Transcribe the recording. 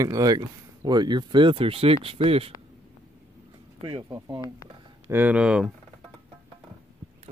Like, what, your fifth or sixth fish? Fifth, I think. And